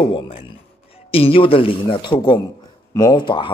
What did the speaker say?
我们。引诱的灵呢，透过魔法。